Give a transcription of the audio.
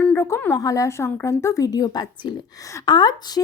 রকম মহালয়া সংক্রান্ত ভিডিও পাচ্ছিলে। আজ।